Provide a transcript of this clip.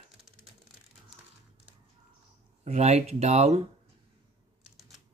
Write down.